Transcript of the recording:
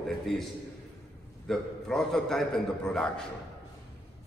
That is the prototype and the production.